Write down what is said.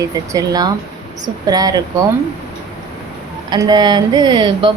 தைச்சிடலாம். சூப்பராக இருக்கும். அந்த வந்து.